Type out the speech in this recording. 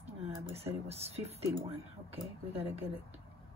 We said it was 51. Okay, we gotta get it.